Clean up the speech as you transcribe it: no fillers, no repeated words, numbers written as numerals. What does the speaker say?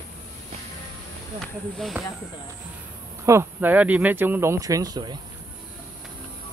好，来啊，啉彼种龙泉水。